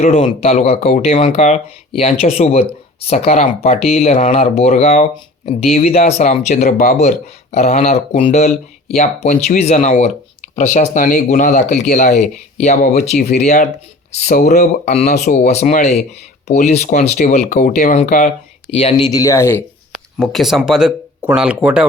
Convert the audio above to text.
शिरढोण, तालुका कवठे महांकाळ यांच्यासोबत सखाराम पाटील राहणार बोरगाव, देवीदास रामचंद्र बाबर राहणार कुंडल या 25 जणांवर प्रशासनाने गुन्हा दाखल केला आहे. याबाबतची फिर्याद सौरभ अण्णासो वसमाळे, पोलीस कॉन्स्टेबल, कवठे महांकाळ यांनी दिली आहे. मुख्य संपादक कुणाल कोटावळे.